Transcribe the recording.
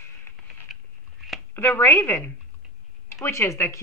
The Raven, which has the